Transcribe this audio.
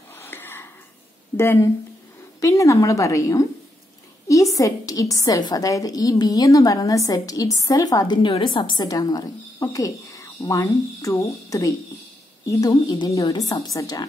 Then പിന്നെ നമ്മൾ പറയും ഈ set it self, അതായത് ഈ ബി എന്ന് പറയുന്ന set it self അതിന്റെ ഒരു സബ്സെറ്റ് ആണെന്ന് പറയും. ഓക്കെ, 1 2 3 ഇതും ഇതിന്റെ ഒരു സബ്സെറ്റാണ്.